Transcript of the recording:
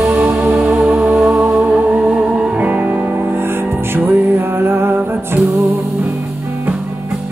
Pour jouer à la radio.